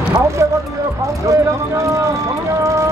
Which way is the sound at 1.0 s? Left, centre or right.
Right.